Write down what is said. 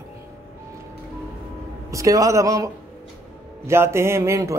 उसके बाद अब हम जाते हैं मेन।